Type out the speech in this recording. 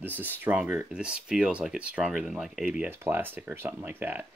This is stronger. This feels like it's stronger than like ABS plastic or something like that.